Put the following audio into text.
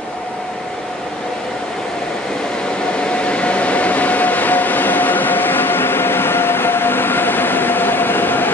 (no speech)